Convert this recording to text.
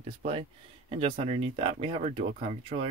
Display, and just underneath that we have our dual climate control.